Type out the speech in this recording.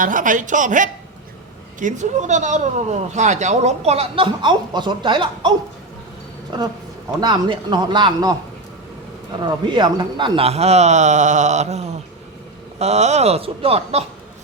ถ้าใผชอบเผ็ด กิ๋นสุดๆ เอา ถ้าจะเอาลงก่อนละเนาะ เอา บ่สนใจ๋ละ เอาน้ำเนี่ยเนาะ ล้างเนาะ เพี้ยมันทั้งนั้นนะ เออ สุดยอดเนาะ